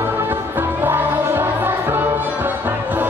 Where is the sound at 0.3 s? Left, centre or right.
Right.